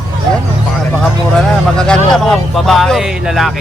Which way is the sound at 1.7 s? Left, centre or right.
Centre.